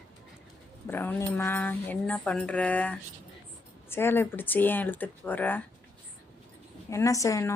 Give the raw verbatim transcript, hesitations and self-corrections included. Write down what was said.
ப்ரௌனிமா, என்ன பண்ணுற? சேலை பிடிச்சி ஏன் இழுத்துட்டு போகிற? என்ன செய்யணும்?